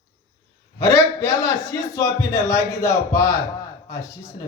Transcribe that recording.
હરેક પહેલા શીશ સોંપીને લાગી જાવ પાર. આ શીશને.